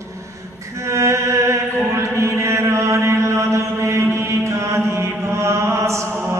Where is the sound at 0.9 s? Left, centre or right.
Right.